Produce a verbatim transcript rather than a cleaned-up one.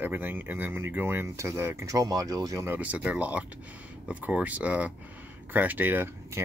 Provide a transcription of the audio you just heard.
Everything, and then when you go into the control modules, you'll notice that they're locked. Of course, uh, crash data can't.